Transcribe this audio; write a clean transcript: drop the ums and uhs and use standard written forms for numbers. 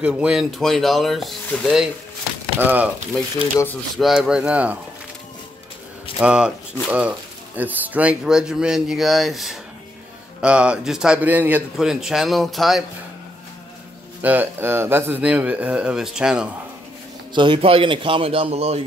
Could win $20 today. Make sure you go subscribe right now. It's Strength Regimen, you guys. Just type it in. You have to put in channel type. That's his name of his channel. So he's probably gonna comment down below. You